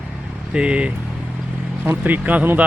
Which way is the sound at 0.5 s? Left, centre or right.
Centre.